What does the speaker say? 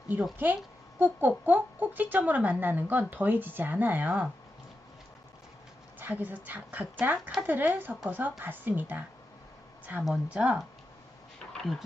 이렇게 꼭꼭꼭 꼭지점으로 만나는 건 더해지지 않아요. 자, 그래서 각자 카드를 섞어서 봤습니다. 자, 먼저 여기.